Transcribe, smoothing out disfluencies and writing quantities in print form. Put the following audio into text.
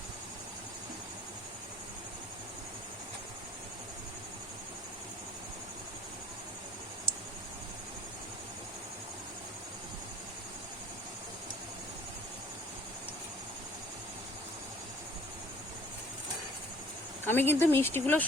আমি কিন্তু মিষ্টিগুলো